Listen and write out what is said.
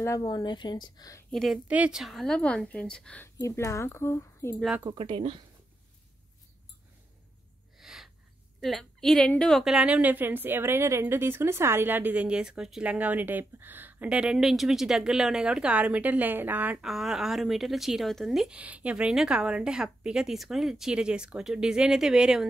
బాగున్నాయి ఫ్రెండ్స్. ఇదైతే చాలా బాగుంది ఫ్రెండ్స్. ఈ బ్లాక్ ఒకటేనా? ఈ రెండు ఒకలానే ఉన్నాయి ఫ్రెండ్స్. ఎవరైనా రెండు తీసుకుని సారీలా డిజైన్ చేసుకోవచ్చు, లంగావని టైప్. అంటే రెండు ఇంచుమించు దగ్గరలో ఉన్నాయి కాబట్టి 6 మీటర్లు చీర అవుతుంది. ఎవరైనా కావాలంటే హ్యాపీగా తీసుకొని చీర చేసుకోవచ్చు. డిజైన్ అయితే వేరే ఉంది.